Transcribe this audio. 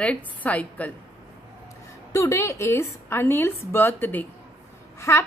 Red cycle. Today is Anil's birthday.